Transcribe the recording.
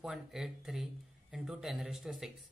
0.83 into 10 raised to 6.